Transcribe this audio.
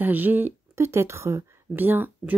S'agit peut-être bien d'une